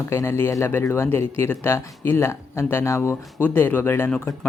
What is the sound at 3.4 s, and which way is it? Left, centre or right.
Speech, left.